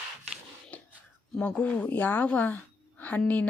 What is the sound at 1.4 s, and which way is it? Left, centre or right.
A woman's voice, left.